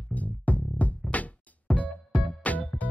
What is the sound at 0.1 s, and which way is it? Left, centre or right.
Music, left.